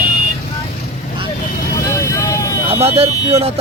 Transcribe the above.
আমাদের প্রিয় নেতা।